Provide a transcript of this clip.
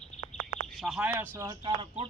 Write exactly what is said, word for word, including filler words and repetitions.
ಸಹಾಯ ಸಹಕಾರ ಕೊಟ್ಟು.